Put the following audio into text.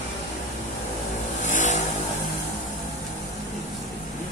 (no speech)